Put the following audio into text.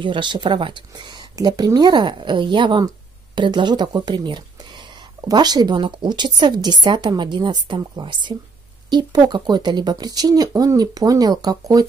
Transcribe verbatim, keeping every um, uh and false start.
Ее расшифровать. Для примера я вам предложу такой пример. Ваш ребенок учится в десятом-одиннадцатом классе, и по какой-то либо причине он не понял какой-то